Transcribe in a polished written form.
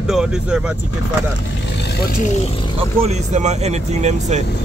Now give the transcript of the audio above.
Don't deserve a ticket for that. But you, a police them and anything them say.